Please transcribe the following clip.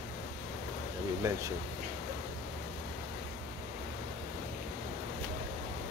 that we mentioned.